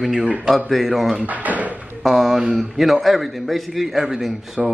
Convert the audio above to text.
Giving you update on you know, everything, basically everything. So.